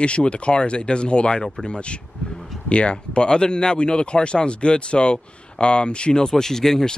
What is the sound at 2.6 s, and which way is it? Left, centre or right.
Speech, left.